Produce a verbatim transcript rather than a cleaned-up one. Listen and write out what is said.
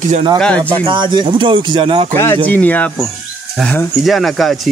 Kijana wako. Kaa chini. Hebu toa huyu kijana wako nje. Kaa chini hapo. Kijana, kaa chini.